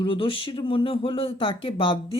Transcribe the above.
দূরদর্শীর মনে হলো তাকে বাদ দিয়ে।